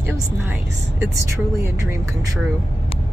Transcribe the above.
It was nice. It's truly a dream come true.